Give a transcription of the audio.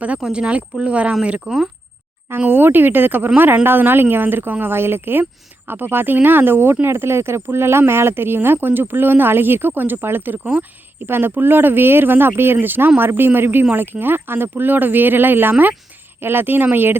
அப்போ தான் கொஞ்ச நாளைக்கு புல் வராமல் இருக்கும். நாங்கள் ஓட்டி விட்டதுக்கப்புறமா ரெண்டாவது நாள் இங்கே வந்திருக்கோங்க வயலுக்கு. அப்போ பார்த்தீங்கன்னா அந்த ஓட்டின இடத்துல இருக்கிற புல்லெல்லாம் மேலே தெரியுங்க. கொஞ்சம் புல் வந்து அழுகியிருக்கும், கொஞ்சம் பழுத்திருக்கும். இப்போ அந்த புல்லோட வேர் வந்து அப்படியே இருந்துச்சுன்னா மறுபடியும் மறுபடியும் முளைக்குங்க. அந்த புல்லோட வேரெல்லாம் இல்லாமல் எல்லாத்தையும் நம்ம எடுத்து.